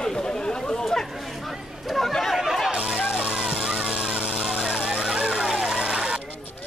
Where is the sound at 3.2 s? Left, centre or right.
Right.